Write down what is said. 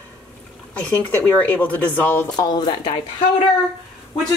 I think that we were able to dissolve all of that dye powder, which